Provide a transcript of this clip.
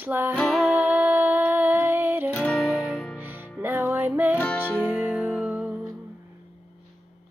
Lighter. Now I met you.